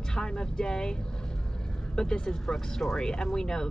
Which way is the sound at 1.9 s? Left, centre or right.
Centre.